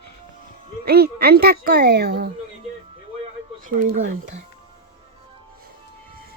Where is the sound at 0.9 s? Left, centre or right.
Right.